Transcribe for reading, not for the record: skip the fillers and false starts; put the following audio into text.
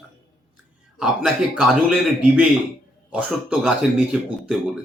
আপনাকে কাজলের ডিবে অশ্বত্থ গাছের নিচে পুঁততে বলেছে।